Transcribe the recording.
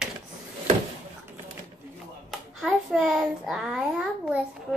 Hi friends, I have Whisper.